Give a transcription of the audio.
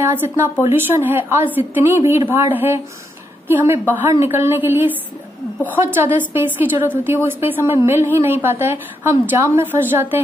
आज इतना पॉल्यूशन है, आज इतनी भीड़ भाड़ है कि हमें बाहर निकलने के लिए बहुत ज़्यादा स्पेस की जरूरत होती है, वो स्पेस हमें मिल ही नहीं पाता है, हम जाम में फंस जाते हैं।